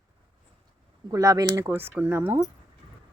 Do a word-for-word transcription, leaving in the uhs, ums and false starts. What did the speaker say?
గులాబీలని కోసుకుందాము.